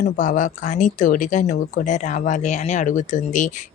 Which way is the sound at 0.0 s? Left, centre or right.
Left.